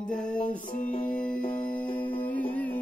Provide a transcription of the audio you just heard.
Desin.